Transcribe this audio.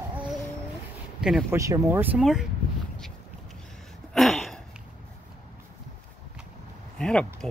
Gonna push your mower some more? That a